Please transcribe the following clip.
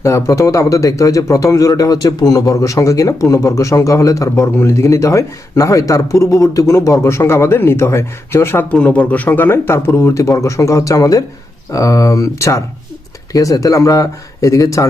প্রথমত আমাদের দেখতে হয় যে প্রথম জোড়াটা হচ্ছে পূর্ণবর্গ সংখ্যা কিনা। পূর্ণবর্গ সংখ্যা হলে তার বর্গমূল এদিকে নিতে হয়, না হয় তার পূর্ববর্তী কোনো বর্গ সংখ্যা আমাদের নিতে হয়। যেমন 7 পূর্ণবর্গ সংখ্যা নয়, তার পূর্ববর্তী বর্গ সংখ্যা হচ্ছে আমাদের 4। ঠিক আছে, তাহলে আমরা এদিকে 4।